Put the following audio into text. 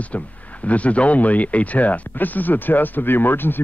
System. This is only a test. This is a test of the emergency.